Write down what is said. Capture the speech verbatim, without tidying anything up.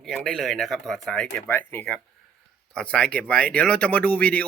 ยังได้เลยนะครับ ถอดสายเก็บไว้นี่ครับ ถอดสายเก็บไว้ เดี๋ยวเราจะมาดูวิดีโอ